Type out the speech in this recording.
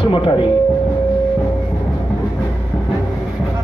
Basumatary.